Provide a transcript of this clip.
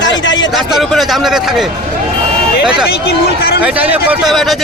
রাস্তার উপরে জাম লেগে থাকে। এটা নিয়ে পড়তে হবে এটা।